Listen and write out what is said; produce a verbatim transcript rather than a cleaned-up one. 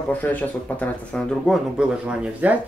Потому что я сейчас вот потратился на другое, но было желание взять.